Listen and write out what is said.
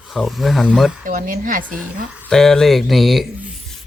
เข้าไม่หันหมด แต่ว่าเน้น54เนาะ แต่เลขนี้